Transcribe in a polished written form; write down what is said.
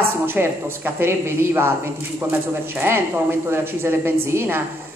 Certo, scatterebbe l'IVA al 25,5%, l'aumento dell'accisa della benzina,